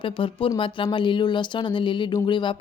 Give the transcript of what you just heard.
આપણે ભરપૂર માત્રામાં લીલું લસણ અને લીલી ડુંગળી.